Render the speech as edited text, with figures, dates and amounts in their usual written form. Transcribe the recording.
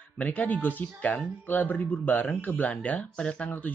Mereka digosipkan telah berlibur bareng ke Belanda pada tanggal